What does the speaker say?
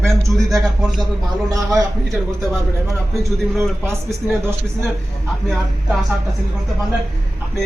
যদি দেখার পর যদি আপনার ভালো না হয়, আপনি রিটার্ন করতে পারবেন। এবং আপনি যদি মনে করেন 5 পিস নিলেন, 10 পিস নিলেন, আপনি 8টা 7টা সেল করতে পারলেন আপনি।